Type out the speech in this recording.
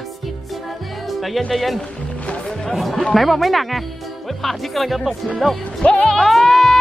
ใจเย็นใจเย็น ไหนบอกไม่หนักไง เฮ้ยพระอาทิตย์กำลังจะตกดินแล้ว